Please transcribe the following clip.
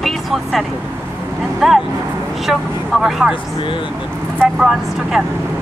Peaceful setting. And that shook our hearts. That brought us together.